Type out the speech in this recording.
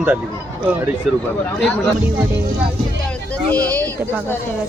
250 रुपये. कोंबडी वडे. इथे बघा सगळ्या.